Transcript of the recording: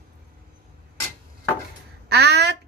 At